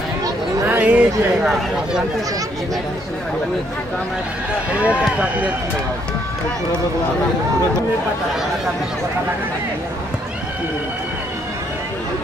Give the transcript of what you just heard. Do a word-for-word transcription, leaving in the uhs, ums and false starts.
नहीं।